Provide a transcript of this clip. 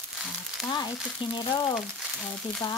Ata, iti kinirog. O, diba?